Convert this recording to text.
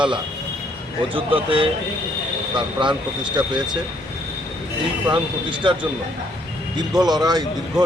অযোধ্যাতে তার প্রাণ প্রতিষ্ঠা পেয়েছে। এই প্রাণ প্রতিষ্ঠার জন্য দীর্ঘ লড়াই, দীর্ঘ।